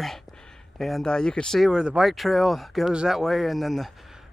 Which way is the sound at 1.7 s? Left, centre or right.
Centre.